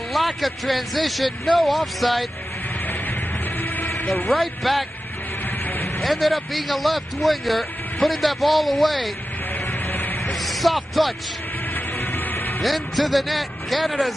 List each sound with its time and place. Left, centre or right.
0.1 s speech: centre
3.8 s a sound: left
4.3 s speech: centre
5.9 s speech: centre
9.9 s music: left
10.4 s speech: centre
11.7 s music: left
12.6 s speech: centre